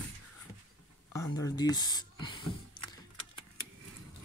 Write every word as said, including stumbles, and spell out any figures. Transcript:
Under this.